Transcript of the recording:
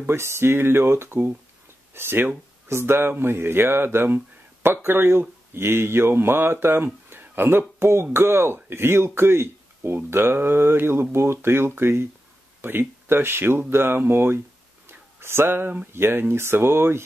Селедку. Сел с дамой рядом, покрыл ее матом, напугал вилкой, ударил бутылкой, притащил домой. Сам я не свой.